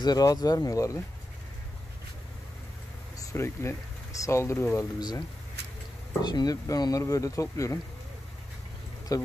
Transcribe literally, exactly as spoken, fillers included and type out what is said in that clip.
Bize rahat vermiyorlardı. Sürekli saldırıyorlardı bize. Şimdi ben onları böyle topluyorum. Tabii.